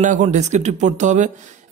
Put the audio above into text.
এখন ডেসক্রিপটিভ পড়তে হবে।